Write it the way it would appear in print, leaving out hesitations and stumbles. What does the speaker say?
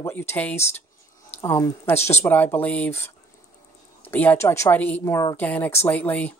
What you taste. That's just what I believe. But yeah, I try to eat more organics lately.